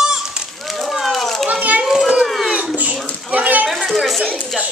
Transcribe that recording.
Yeah, I remember there was something you got.